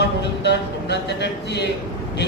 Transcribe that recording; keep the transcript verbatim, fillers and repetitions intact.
Majumdar, Somnath Chatterjee.